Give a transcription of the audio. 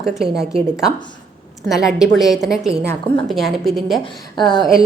ക്ലീനാക്കി എടുക്കാം. നല്ല അടിപൊളിയായി തന്നെ ക്ലീൻ ആക്കും. അപ്പോൾ ഞാനിപ്പോൾ ഇതിന്റെ